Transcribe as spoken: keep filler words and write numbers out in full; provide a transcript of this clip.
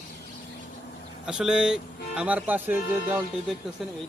আসলে আমার পাশে যে দেওয়ালটি দেখতেছেন, এই।